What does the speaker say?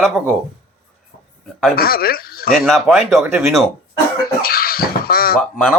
కలపకు. నేను నా పాయింట్ ఒకటి విను. మనం.